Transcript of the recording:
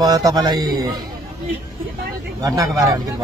तपाईँलाई घटनाको बारेमा अलिकति।